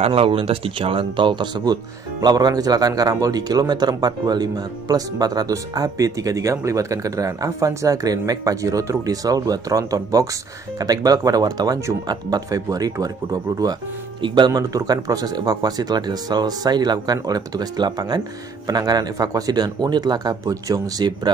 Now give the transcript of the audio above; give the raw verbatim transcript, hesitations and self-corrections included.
Lalu lintas di jalan tol tersebut. Melaporkan kecelakaan karambol di kilometer empat dua lima plus empat ratus A B tiga puluh tiga melibatkan kendaraan Avanza, Grand Max, Pajero, truk diesel, dua tronton box, kata Iqbal kepada wartawan Jumat empat Februari dua ribu dua puluh dua. Iqbal menuturkan proses evakuasi telah selesai dilakukan oleh petugas di lapangan. Penanganan evakuasi dengan unit laka Bojong Zebra.